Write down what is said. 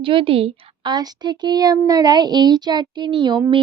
যদি আজ থেকেই আপনারা এই চারটি নিয়ম।